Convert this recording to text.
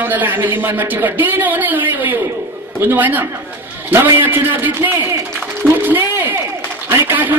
उनीहरूलाई हामी लिम्बुवानमा टिकट दिएन भन्ने लडाइँ हो यो, बुझ्नु भएन? नभए यहाँ चुनाव जित्ने, उठ्ने अनि काठमाडौँ।